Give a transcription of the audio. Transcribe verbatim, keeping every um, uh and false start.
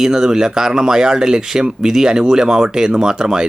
ചെയ്യുന്നതുമില്ല. കാരണം അയാളുടെ ലക്ഷ്യം വിധി അനുകൂലമാവട്ടെ എന്ന് മാത്രമായിരുന്നു.